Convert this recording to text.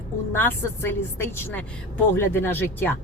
У нас соціалістичне погляди на життя.